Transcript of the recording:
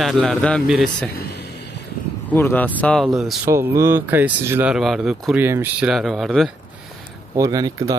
Yerlerden birisi. Burada sağlı sollu kayısıcılar vardı, kuru yemişçiler vardı. Organik gıda.